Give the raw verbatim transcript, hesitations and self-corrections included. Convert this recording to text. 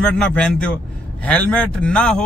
Helmet ना पहनते हो, हेलमेट ना हो।